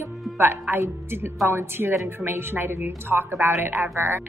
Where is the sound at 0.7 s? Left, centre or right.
Right.